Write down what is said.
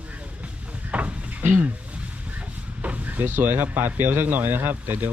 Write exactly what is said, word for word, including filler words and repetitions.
สวยๆครับปาดเปรียวสักหน่อยนะครับ แต่เดี๋ยว